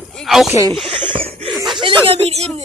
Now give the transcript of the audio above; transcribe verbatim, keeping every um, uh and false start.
Okay. And they gonna be.